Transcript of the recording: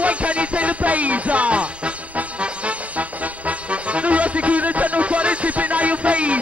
When can you take the phaser? The Rusty crew, the techno trying to tipping out your face.